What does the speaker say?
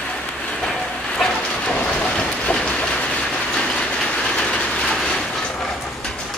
(no speech)